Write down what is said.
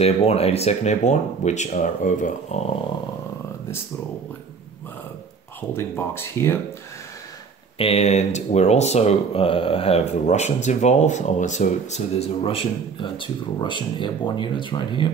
Airborne, 82nd Airborne, which are over on this little holding box here. And we're also have the Russians involved. Oh, so there's a Russian, two little Russian airborne units right here.